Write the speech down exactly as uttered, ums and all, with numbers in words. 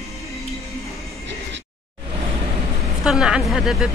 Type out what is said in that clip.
فطرنا عند هذا باب.